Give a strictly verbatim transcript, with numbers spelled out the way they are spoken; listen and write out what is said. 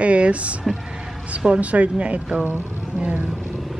S. Sponsored niya ito. Yan.